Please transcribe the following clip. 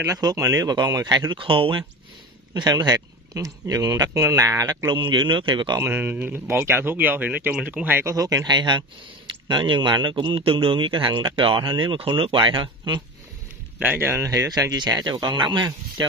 Lát thuốc mà nếu bà con mà khai nước khô á, nó sang nó thiệt. Nhưng đất nó nà đất lung giữ nước thì bà con mình bổ trợ thuốc vô thì nói chung mình cũng hay có thuốc thì hay hơn đó, nhưng mà nó cũng tương đương với cái thằng đất gò thôi, nếu mà khô nước hoài thôi. Để cho thì Đất Sơn chia sẻ cho bà con nắm ha. Chứ.